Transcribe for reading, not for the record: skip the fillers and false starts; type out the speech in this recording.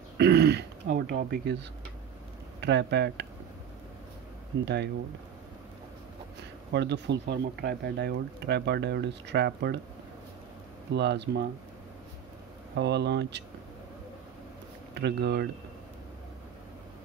Our topic is TRAPATT diode. What is the full form of TRAPATT diode? TRAPATT diode is trapped plasma avalanche triggered.